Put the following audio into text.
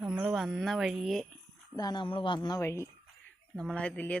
നമ്മൾ വന്ന വഴിയെ ഇതാണ് നമ്മൾ വന്ന വഴി. നമ്മളതിലെ.